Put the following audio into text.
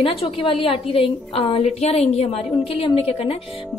बिना चोखे वाली लिट्टियां रहेंगी हमारी, उनके लिए हमने क्या करना है,